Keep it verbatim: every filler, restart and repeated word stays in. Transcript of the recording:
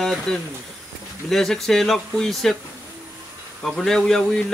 Milesek selok puisek kapune uya.